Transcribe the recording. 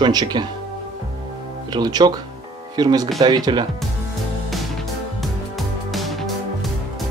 Кончики. Ярлычок фирмы-изготовителя.